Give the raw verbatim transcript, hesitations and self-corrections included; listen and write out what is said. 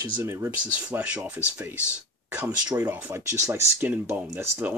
Him, it rips his flesh off his face. Comes straight off, like just like skin and bone. That's the